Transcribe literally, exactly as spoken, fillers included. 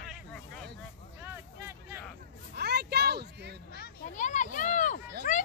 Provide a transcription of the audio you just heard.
All right, go. That was good. Daniela, you! Three.